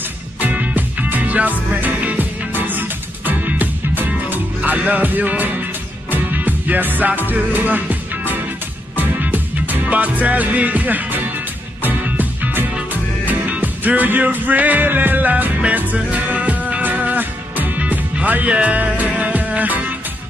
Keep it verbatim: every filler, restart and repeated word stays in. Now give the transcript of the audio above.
Just means I love you. Yes, I do. But tell me, do you really love me too? Oh yeah.